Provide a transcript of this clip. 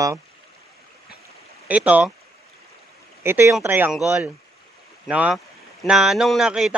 Ito yung triangle, no? Na nung nakita